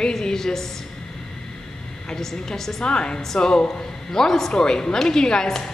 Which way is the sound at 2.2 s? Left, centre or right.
Centre.